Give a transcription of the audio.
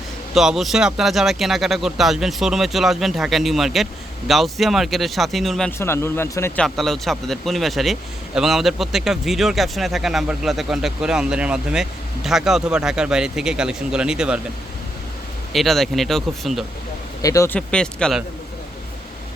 তো অবশ্যই আপনারা যারা কেনাকাটা করতে আসবেন, শোরুমে চলে আসবেন, ঢাকা নিউ মার্কেট, গাউসিয়া মার্কেটের সাথেই নূর ম্যানশন, আর নূর ম্যানশনের চারতলা হচ্ছে আপনাদের পূর্ণিমা শাড়ি। এবং আমাদের প্রত্যেকটা ভিডিওর ক্যাপশনে থাকা নাম্বারগুলোতে কন্ট্যাক্ট করে অনলাইনের মাধ্যমে ঢাকা অথবা ঢাকার বাইরে থেকে কালেকশনগুলো নিতে পারবেন। এটা দেখেন, এটাও খুব সুন্দর। এটা হচ্ছে পেস্ট কালার।